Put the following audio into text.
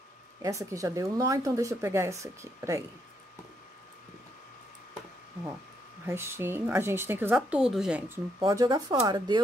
Essa aqui já deu um nó, então deixa eu pegar essa aqui, peraí. Ó, o restinho. A gente tem que usar tudo, gente, não pode jogar fora. Deu.